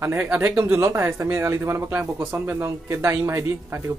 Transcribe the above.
Adhek atum junlong tahai sitame nanglitum aphan paklangpo koson pen tong kedang ma hedi. Tangte.